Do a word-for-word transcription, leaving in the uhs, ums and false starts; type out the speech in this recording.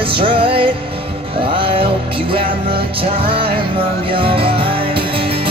That's right. I hope you have the time of your life.